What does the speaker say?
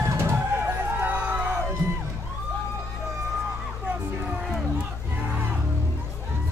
Thank you.